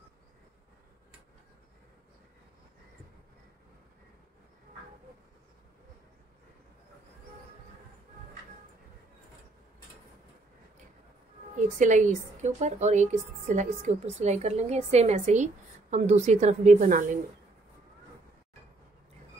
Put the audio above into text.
एक सिलाई इसके ऊपर और एक सिलाई इसके ऊपर सिलाई कर लेंगे। सेम ऐसे ही हम दूसरी तरफ भी बना लेंगे।